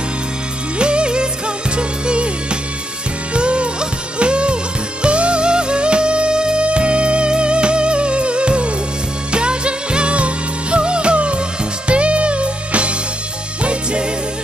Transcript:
Please come to me. Ooh, ooh, ooh. Don't you know? Ooh, still waiting.